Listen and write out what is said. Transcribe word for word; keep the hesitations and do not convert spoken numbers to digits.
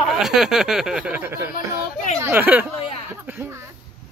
มโนเก่งมากเลยอ่ะ